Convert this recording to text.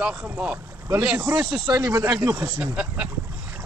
Dag gemaak. Wel, is die grootste seilie wat ek nog gesien het.